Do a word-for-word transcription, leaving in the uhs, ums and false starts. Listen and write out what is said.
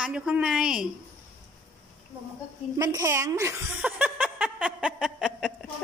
านอยู่ข้างใน มันก็กิน มันแข็ง